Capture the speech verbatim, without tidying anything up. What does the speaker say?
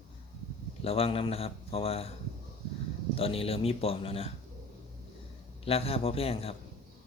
ระวังนำนะครับ เพราะว่าตอนนี้เริ่มมีปลอมแล้วนะ ราคาบ่แพงครับ